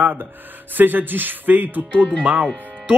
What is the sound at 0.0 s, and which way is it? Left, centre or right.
Speech, right.